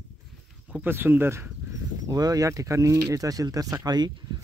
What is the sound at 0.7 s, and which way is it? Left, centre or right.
Speech, right.